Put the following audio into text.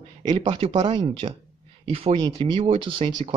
Ele partiu para a Índia, e foi entre 1840.